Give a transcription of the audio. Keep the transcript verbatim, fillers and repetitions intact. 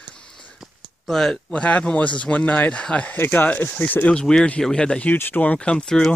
But what happened was is one night, I, it got, like I said, it was weird here. We had that huge storm come through.